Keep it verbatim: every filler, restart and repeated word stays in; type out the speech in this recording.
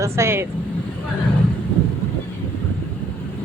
Selesai.